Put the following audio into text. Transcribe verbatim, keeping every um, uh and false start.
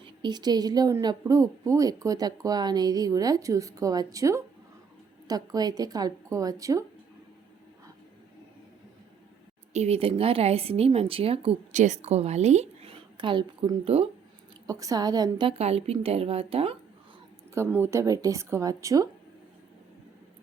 ఈ స్టేజ్లో ఉన్నప్పుడు ఉప్పు ఎక్కువ తక్కువ అనేది కూడా చూసుకోవచ్చు. తక్కువ అయితే కలుపుకోవచ్చు. ఈ విధంగా రైస్ని మంచిగా కుక్ చేసుకోవాలి కలుపుకుంటూ. ఒకసారి అంతా కలిపిన తర్వాత ఒక మూత పెట్టేసుకోవచ్చు.